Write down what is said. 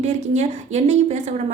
இருக்கீங்க, என்னையும் பேச விட.